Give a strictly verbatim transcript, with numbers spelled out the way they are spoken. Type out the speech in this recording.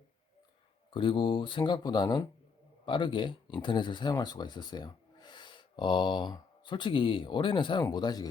그리고 생각보다는 빠르게 인터넷을 사용할 수가 있었어요. 어, 솔직히 올해는 사용 못 하시겠죠.